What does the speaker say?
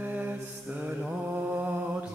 Bless the Lord.